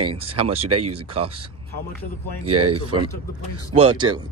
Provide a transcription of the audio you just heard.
How much do they usually cost? How much are the planes? Yeah, from the planes? Well,